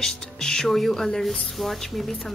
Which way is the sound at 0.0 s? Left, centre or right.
Centre.